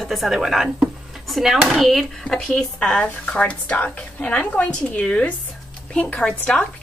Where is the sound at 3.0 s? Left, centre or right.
Left.